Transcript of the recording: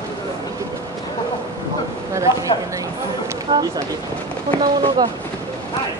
まだ決めてない。あ、こんなものが。